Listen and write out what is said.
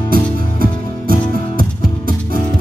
(no speech)